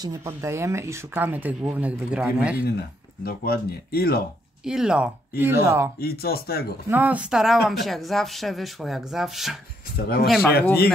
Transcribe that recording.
Się nie poddajemy i szukamy tych głównych wygranych. Kupimy inne. Dokładnie. Ilo. Ilo. Ilo. I co z tego? No, starałam się jak zawsze, wyszło jak zawsze. Nie ma Starała się jak głównej.